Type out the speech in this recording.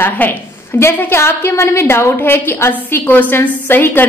है। जैसे कि आपके मन में डाउट है कि 80 क्वेश्चन सही करने।